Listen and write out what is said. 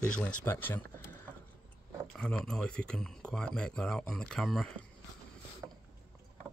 Visual inspection. I don't know if you can quite make that out on the camera.